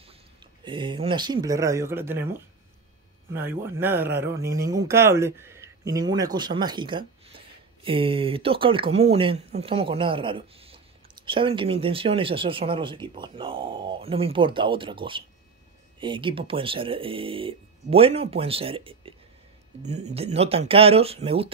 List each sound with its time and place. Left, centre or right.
0.7 s speech: centre